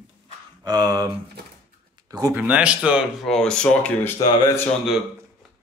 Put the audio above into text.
Kad kupim nešto, ovo, sok ili šta već, onda.